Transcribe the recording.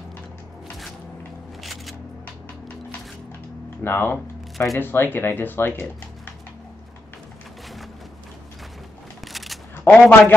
No. If I dislike it, I dislike it. Oh my god!